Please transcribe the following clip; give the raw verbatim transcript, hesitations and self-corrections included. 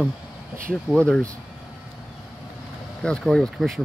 Chip Withers. Pasquarelli was commissioner.